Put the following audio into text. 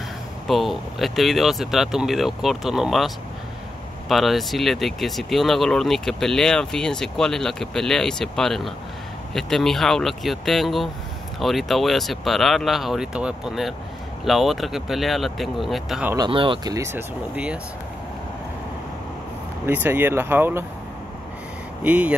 Este video se trata de un video corto nomás, para decirles de que si tiene una golondrina que pelean, fíjense cuál es la que pelea y sepárenla. Esta es mi jaula que yo tengo. Ahorita voy a separarla, ahorita voy a poner la otra que pelea, la tengo en esta jaula nueva que le hice hace unos días. Le hice ayer la jaula y ya.